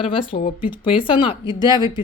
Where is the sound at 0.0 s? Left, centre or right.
Centre.